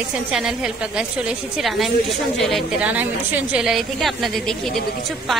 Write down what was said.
দেখছেন channel help guys, চলে এসেছি Rana imitation জুয়েলারিতে। Rana imitation jewellery থেকে আপনাদের দেখিয়ে দেবো কিছু।